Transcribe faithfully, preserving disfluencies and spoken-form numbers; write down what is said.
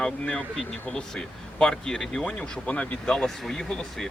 Необхідні голоси Партії регіонів, щоб вона віддала свої голоси.